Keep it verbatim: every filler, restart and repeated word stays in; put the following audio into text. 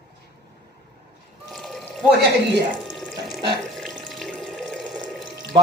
போயா இல்லையா?